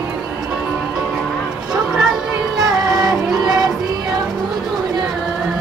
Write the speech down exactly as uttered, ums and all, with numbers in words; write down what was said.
شكرا لله الذي يقودنا.